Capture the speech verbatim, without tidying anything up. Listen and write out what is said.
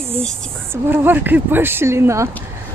Листик. С Варваркой пошли на.